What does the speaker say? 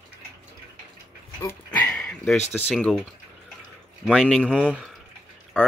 There's the single winding hole.